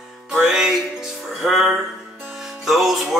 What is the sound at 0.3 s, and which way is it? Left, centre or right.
Music, centre.